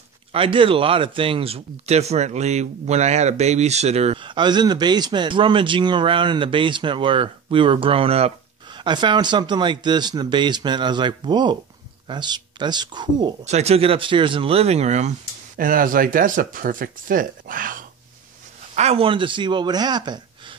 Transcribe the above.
I did a lot of things differently when I had a babysitter. I was in the basement, rummaging around in the basement where we were growing up. I found something like this in the basement. I was like, whoa, that's cool. So I took it upstairs in the living room, and I was like, that's a perfect fit. Wow. I wanted to see what would happen.